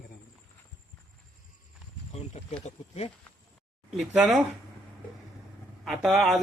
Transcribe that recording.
घरामध्ये. खाऊन टाकते आता कुत्रे. मित्रांनो, आता आज.